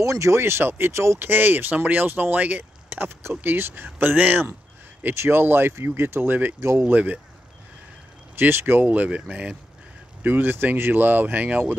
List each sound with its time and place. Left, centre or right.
0.0 s speech: right
0.4 s speech: right
1.2 s speech: right
2.9 s speech: right
5.1 s speech: right
6.3 s speech: right
8.4 s speech: right; by 9.6 s centre
10.2 s speech: right